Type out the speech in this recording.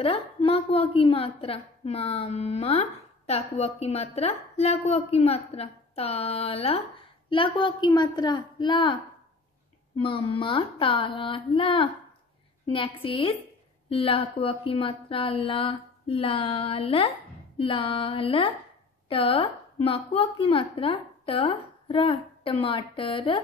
माँ को आ की मात्रा मामा, ता को आ की मात्रा ला को आ की मात्रा ताला, ला को आ की मात्रा ला, मम्मा ताला ला। नेक्स्ट is ला को आ की मात्रा ला, लाल लाल। ट माँ को आ की मात्रा ट र, टमाटर।